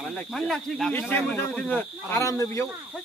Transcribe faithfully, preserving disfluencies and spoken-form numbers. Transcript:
एसे मोजां जोङो आरामनो बेयाव।